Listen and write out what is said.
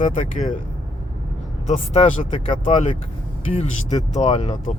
Все-таки достежити каталік більш детально.